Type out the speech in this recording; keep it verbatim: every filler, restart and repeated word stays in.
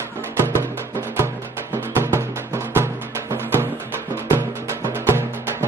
(no speech)